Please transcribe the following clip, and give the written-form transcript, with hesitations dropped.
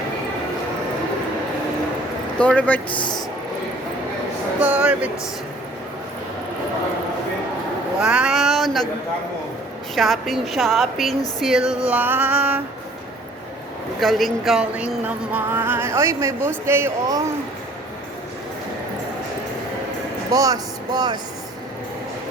Torberts. Torberts. Wow, nag shopping shopping sila. Galing-galing naman. Oy, may boss day, oh. Boss, boss.